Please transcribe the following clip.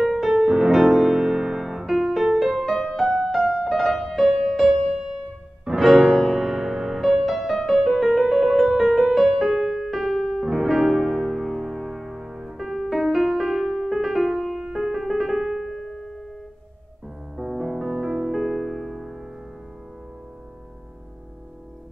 (no speech)